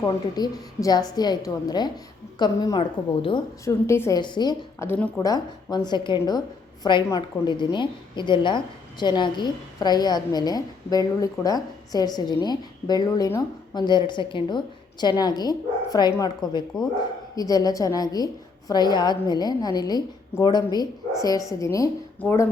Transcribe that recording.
Quantity ಜಾಸ್ತಿ ಆಯಿತು ಅಂದರೆ ಕಮ್ಮಿ ಮಾಡ್ಕೋಬೋದು. ಶುಂಠಿ ಸೇರಿಸಿ ಅದನ್ನು ಕೂಡ 1 ಸೆಕೆಂಡು ಫ್ರೈ ಮಾಡ್ಕೊಂಡಿದ್ದೀನಿ. ಇದೆಲ್ಲ ಚೆನ್ನಾಗಿ ಫ್ರೈ ಆದಮೇಲೆ ಬೆಳ್ಳುಳ್ಳಿ ಕೂಡ ಸೇರಿಸಿದ್ದೀನಿ. ಬೆಳ್ಳುಳ್ಳಿನೂ ಒಂದೆರಡು ಸೆಕೆಂಡು ಚೆನ್ನಾಗಿ ಫ್ರೈ ಮಾಡ್ಕೋಬೇಕು. ಇದೆಲ್ಲ ಚೆನ್ನಾಗಿ ಫ್ರೈ ಆದಮೇಲೆ ನಾನಿಲ್ಲಿ ಗೋಡಂಬಿ ಸೇರಿಸಿದ್ದೀನಿ. ಗೋಡಂಬಿ.